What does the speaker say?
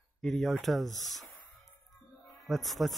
Idiotas. Let's